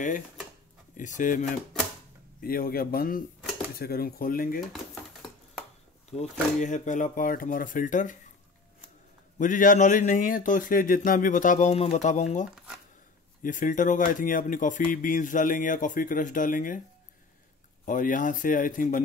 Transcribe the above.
इसे मैं, ये हो गया बंद, इसे करूँ खोल लेंगे। तो दोस्तों ये है पहला पार्ट हमारा फिल्टर। मुझे ज़्यादा नॉलेज नहीं है तो इसलिए जितना भी बता पाऊँ मैं बता पाऊँगा। ये फिल्टर होगा, I think ये अपनी कॉफ़ी बीन्स डालेंगे या कॉफ़ी क्रश डालेंगे और यहाँ से I think बन।